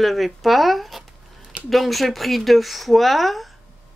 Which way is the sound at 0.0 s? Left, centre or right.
Centre.